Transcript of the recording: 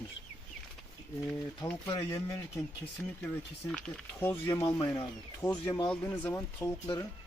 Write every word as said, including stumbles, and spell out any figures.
Ee, tavuklara yem verirken kesinlikle ve kesinlikle toz yem almayın abi. Toz yem aldığınız zaman tavukların